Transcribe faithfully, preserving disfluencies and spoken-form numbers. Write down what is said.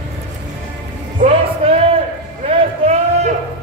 Зорте! Жертва!